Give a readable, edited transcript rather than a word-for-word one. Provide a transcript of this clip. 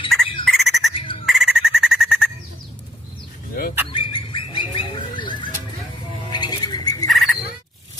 Yo.